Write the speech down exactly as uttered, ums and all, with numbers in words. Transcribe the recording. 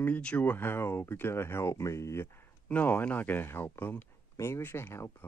Need your help. You gotta help me. No, I'm not gonna help him. Maybe we should help him.